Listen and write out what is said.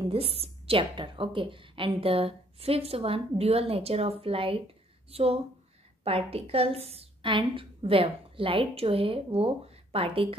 In this chapter. Okay, and the fifth one, dual nature of light. So particles and wave. Light जो है वो particle.